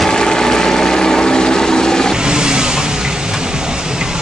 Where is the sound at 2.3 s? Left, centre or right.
Right.